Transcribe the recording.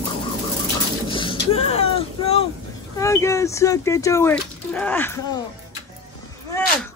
No, I got sucked into it. No.